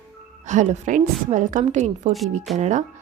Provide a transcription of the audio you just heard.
Hello friends, welcome to Info TV Kannada.